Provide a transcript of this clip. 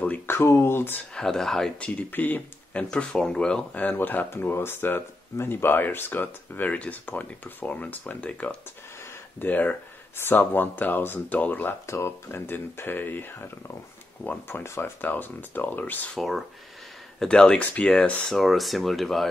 Cooled, had a high TDP and performed well. And what happened was that many buyers got very disappointing performance when they got their sub $1,000 laptop and didn't pay, I don't know, $1.5 thousand for a Dell XPS or a similar device.